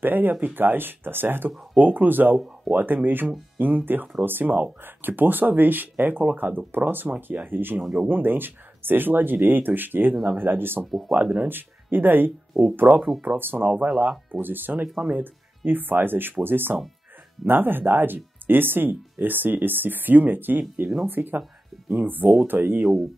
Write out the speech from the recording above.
Periapicais, tá certo? Oclusal ou até mesmo interproximal, que por sua vez é colocado próximo aqui à região de algum dente, seja do lado direito ou esquerdo, na verdade são por quadrantes, e daí o próprio profissional vai lá, posiciona o equipamento e faz a exposição. Na verdade, esse filme aqui, ele não fica envolto aí ou